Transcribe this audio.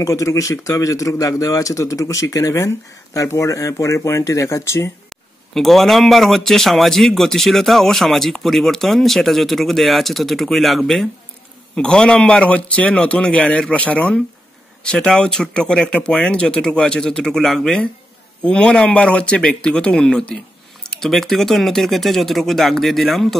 কতটুকু শিখতে হবে, যতটুকু দাগ দেওয়া আছে ততটুকু শিখে নেবেন। তারপর পরের পয়েন্টটি দেখাচ্ছি। গ নাম্বার হচ্ছে সামাজিক গতিশীলতা ও সামাজিক পরিবর্তন, সেটা যতটুকু দেওয়া আছে ততটুকুই লাগবে। ঘ নাম্বার হচ্ছে নতুন জ্ঞানের প্রসারণ, সেটাও ছোট্ট করে একটা পয়েন্ট, যতটুকু আছে ততটুকু লাগবে। উম নাম্বার হচ্ছে ব্যক্তিগত উন্নতি। তো ব্যক্তিগত উন্নতির ক্ষেত্রে যতটুকু দাগ দিয়ে দিলাম।